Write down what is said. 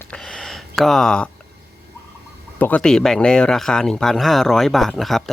ก็ ปกติแบ่งในราคา 1,500 บาทนะครับ